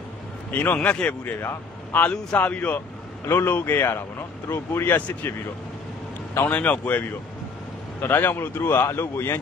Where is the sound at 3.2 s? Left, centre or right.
Left.